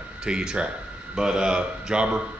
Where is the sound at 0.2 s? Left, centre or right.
Centre.